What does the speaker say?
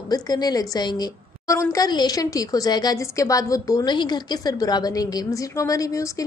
मोहब्बत करने लग जाएंगे और उनका रिलेशन ठीक हो जाएगा, जिसके बाद वो दोनों ही घर के सरबराह बनेंगे। मज़ीद ड्रामा रिव्यूज़ के।